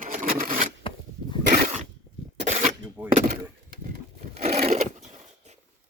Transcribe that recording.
Любой.